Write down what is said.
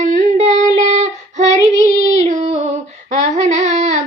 అందాల హరివిల్లు అహనా.